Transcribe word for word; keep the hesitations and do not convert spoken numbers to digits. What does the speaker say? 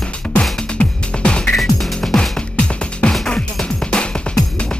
Okay.